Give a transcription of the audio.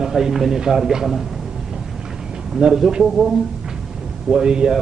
Xa yimmeni xa arjaxana. نرزقكم وإياكم.